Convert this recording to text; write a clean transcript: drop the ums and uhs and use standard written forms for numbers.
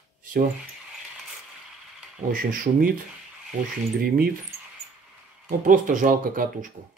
Все очень шумит, очень гремит. Ну, просто жалко катушку.